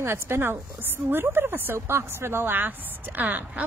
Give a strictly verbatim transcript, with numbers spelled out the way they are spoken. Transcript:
That's been a little bit of a soapbox for the last uh, probably.